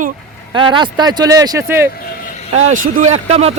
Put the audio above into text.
রাস্তায় চলে এসেছে। শুধু একটা মাত্র।